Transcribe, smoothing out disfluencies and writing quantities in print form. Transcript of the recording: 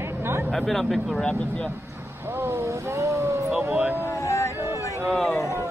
Not? I've been on Bigfoot Rapids, yeah. Oh no. Oh boy. I don't like Oh.